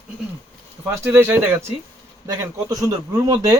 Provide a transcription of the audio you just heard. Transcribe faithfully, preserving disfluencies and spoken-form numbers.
ফার্স্টে এই শাড়ি দেখাচ্ছি, দেখেন কত সুন্দর ব্লুর মধ্যে।